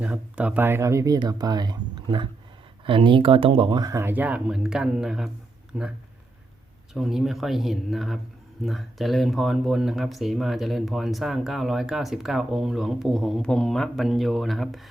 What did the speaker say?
นะครับ ต่อไปครับพี่ๆต่อไปนะ อันนี้ก็ต้องบอกว่าหายากเหมือนกันนะครับนะ ช่วงนี้ไม่ค่อยเห็นนะครับนะเจริญพรบนนะครับ เสมาเจริญพรสร้าง 999 องค์หลวงปู่หงส์พรหมปัญโยนะครับ